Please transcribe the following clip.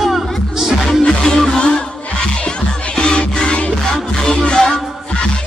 ฉันไม่รู้ รักไม่รัก